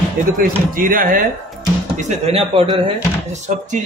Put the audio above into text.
ये देखो, इसमें जीरा है, इसमें धनिया पाउडर है, ऐसे सब चीज़।